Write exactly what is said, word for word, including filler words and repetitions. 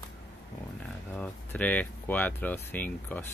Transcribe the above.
uno, dos, tres, cuatro, cinco,